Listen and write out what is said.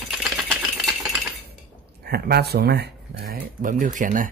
Hạ bát xuống này. Đấy, bấm điều khiển này.